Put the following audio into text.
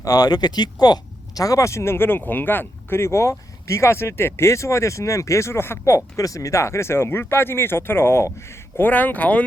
이렇게 딛고 작업할 수 있는 그런 공간, 그리고 비가 왔을 때 배수가 될 수 있는 배수로 확보, 그렇습니다. 그래서 물 빠짐이 좋도록 고랑 가운데.